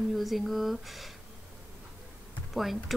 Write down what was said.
Using a 0.2.